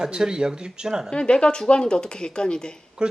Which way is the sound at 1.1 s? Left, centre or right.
Left.